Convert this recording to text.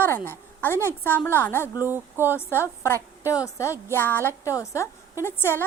പറയുന്നത്. അതിന് എക്സാമ്പിളാണ് glucose, fructose, galactose, പിന്നെ ചില